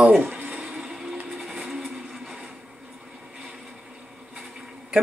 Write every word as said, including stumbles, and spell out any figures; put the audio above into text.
Come